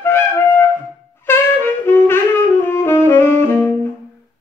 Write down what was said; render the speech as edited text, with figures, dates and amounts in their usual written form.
(no speech)